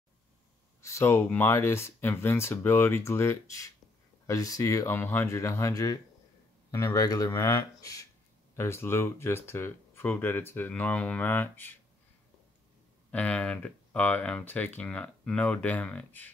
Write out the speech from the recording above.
So Midas invincibility glitch. As you see, I'm 100 100 in a regular match. There's loot just to prove that it's a normal match. And I am taking no damage.